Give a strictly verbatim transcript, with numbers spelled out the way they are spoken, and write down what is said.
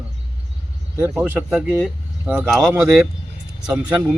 ते पाहू शकता की अ, गावामध्ये स्मशानभूमी.